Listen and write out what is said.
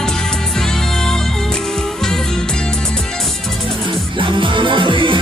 La mano arriba.